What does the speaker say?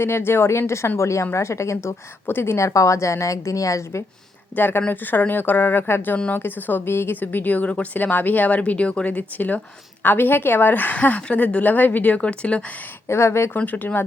দিনের যে ওরিয়েন্টেশন বলি আমরা, সেটা কিন্তু প্রতিদিন আর পাওয়া যায় না, একদিনই আসবে। যার কারণে একটু স্মরণীয় করে রাখার জন্য কিছু ছবি, কিছু ভিডিওগুলো করছিলাম। আবিহা আবার ভিডিও করে দিচ্ছিল, আবিহাকে আবার আপনাদের দুলাভাই ভিডিও করছিল। এভাবে খুনসুটির মাধ্যমে।